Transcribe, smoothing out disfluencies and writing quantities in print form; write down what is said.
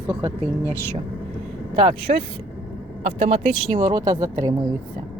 Сухотиння що. Так, щось автоматичні ворота затримуються.